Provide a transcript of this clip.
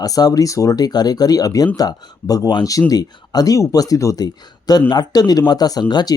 आसावरी सोरटे, कार्यकारी अभियंता भगवान शिंदे आदी उपस्थित होते. तर नाट्य निर्माता संघाचे.